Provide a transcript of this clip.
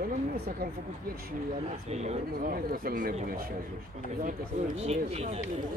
Lăsăm asta că am făcut ieri și am mers până la urmă, nu mai vreau să-l înnebunesc și azi, știi? Adică să-l curez.